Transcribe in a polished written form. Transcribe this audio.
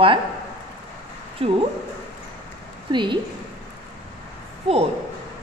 1, 2, 3, 4.